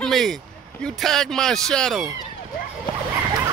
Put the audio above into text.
Me. You tagged my shadow.